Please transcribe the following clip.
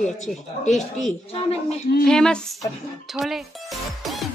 अच्छे, tasty. Famous chole.